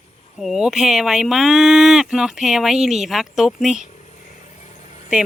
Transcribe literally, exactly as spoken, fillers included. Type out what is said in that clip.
โหแพไวมากเนาะแพไว้อีหลีพักตบนี่